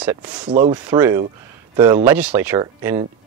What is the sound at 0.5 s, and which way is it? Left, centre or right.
Speech, centre.